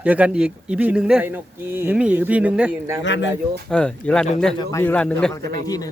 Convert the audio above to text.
เจอกันอีก EP หนึ่งเด้ ยังมีอีก EP หนึ่งเด้ อีกร้านหนึ่ง เอออีกร้านหนึ่งเด้มีอีกร้านหนึ่งเด้ จะไปอีกที่หนึ่ง